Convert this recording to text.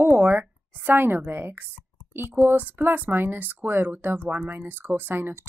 Or sine of x equals plus minus square root of 1 minus cosine of